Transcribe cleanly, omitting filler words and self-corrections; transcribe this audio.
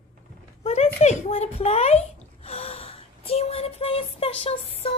What is it? You want to play? Do you want to play a special song?